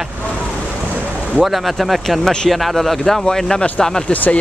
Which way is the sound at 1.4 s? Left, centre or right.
Centre.